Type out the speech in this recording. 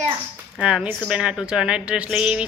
હા, મીસુબેન હાટું જો નાઇટ ડ્રેસ લઈ આવી.